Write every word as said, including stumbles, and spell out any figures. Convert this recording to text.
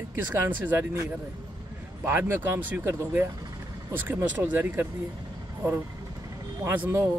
किस कारण से जारी नहीं कर रहे। बाद में काम स्वीकृत हो गया, उसके मस्टरोल जारी कर दिए और पाँच नौ।